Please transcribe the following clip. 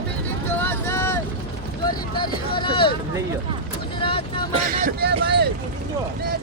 Building જોવા છે, જો રિપેરિંગ કરે. લઈ લો. ગુજરાતના માણસ બે ભાઈ.